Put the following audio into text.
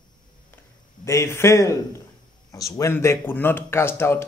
They failed was when they could not cast out